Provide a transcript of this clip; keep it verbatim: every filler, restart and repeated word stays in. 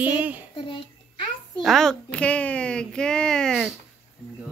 Citric acid. Okay, good.